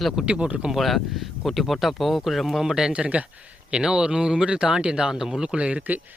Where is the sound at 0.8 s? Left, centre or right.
Centre.